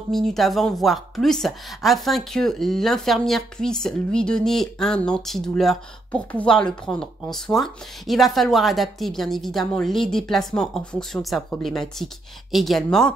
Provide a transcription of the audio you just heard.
Minutes avant, voire plus, afin que l'infirmière puisse lui donner un antidouleur pour pouvoir le prendre en soin. Il va falloir adapter bien évidemment les déplacements en fonction de sa problématique également.